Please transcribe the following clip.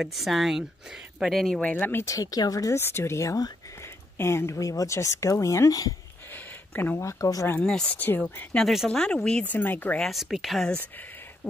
Sign. But anyway, let me take you over to the studio and we will just go in. I'm going to walk over on this too. Now there's a lot of weeds in my grass because